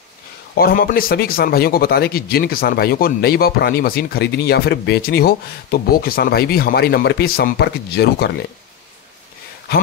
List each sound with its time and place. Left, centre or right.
0.6 s speech: left